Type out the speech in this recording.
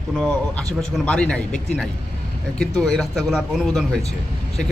কোনো আশেপাশে কোনো বাড়ি নাই, ব্যক্তি নাই, কিন্তু এই রাস্তাগুলোর অনুমোদন হয়েছে।